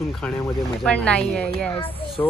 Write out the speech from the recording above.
खाण्यामध्ये मजा पण नाही आहे, येस. सो.